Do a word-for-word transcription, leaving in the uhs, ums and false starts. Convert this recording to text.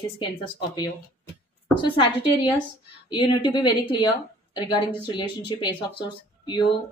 Cancer, Scorpio. So Sagittarius, you need to be very clear regarding this relationship. Ace of Swords, you.